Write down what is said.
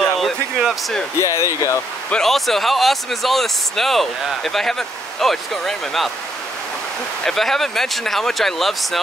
Yeah, we're picking it up soon. Yeah, there you go. But also, how awesome is all this snow? Yeah. If I haven't, oh, it just got right in my mouth. If I haven't mentioned how much I love snow,